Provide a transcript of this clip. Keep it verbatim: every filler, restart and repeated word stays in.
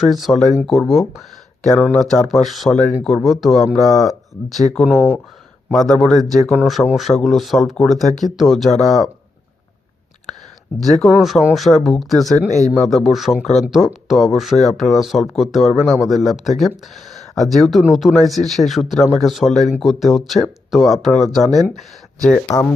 Soldering করব, কেননা চারপাশ সল্ডারিং করব। তো আমরা যে কোনো মাদারবোর্ডের যে কোনো সমস্যাগুলো সলভ করে থাকি। তো যারা যে কোনো সমস্যায় ভুগতেছেন এই মাদারবোর্ড সংক্রান্ত, তো অবশ্যই আপনারা সলভ করতে পারবেন আমাদের ল্যাব থেকে। আর যেহেতু নতুন আইসি, সেই সূত্রে আমাকে সল্ডারিং করতে হচ্ছে। তো আপনারা জানেন যে আমরা।